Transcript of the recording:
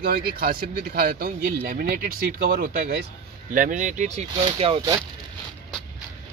Cover की खासियत भी दिखा देता हूँ। ये laminated seat cover होता है guys. Laminated seat cover क्या होता है?